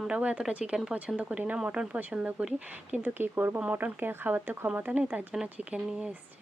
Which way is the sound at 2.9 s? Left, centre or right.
Right.